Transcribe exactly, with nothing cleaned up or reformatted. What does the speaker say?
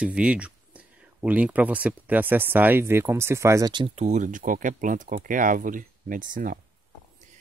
Vídeo o link para você poder acessar e ver como se faz a tintura de qualquer planta, qualquer árvore medicinal.